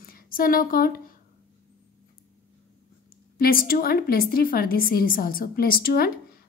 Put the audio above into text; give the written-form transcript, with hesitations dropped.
So now count plus 2 and plus 3 for this series also. Plus 2 and